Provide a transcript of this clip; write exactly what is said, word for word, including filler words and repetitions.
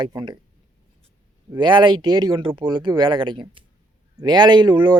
வாய்ப்புண்டு. வேலை தேடி கொண்டிருப்பவர்களுக்கு வேலை கிடைக்கும். வேலையில் உள்ளவர்.